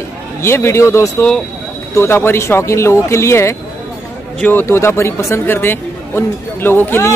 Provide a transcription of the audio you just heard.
ये वीडियो दोस्तों तोतापरी शौकीन लोगों के लिए है, जो तोतापरी पसंद करते हैं उन लोगों के लिए।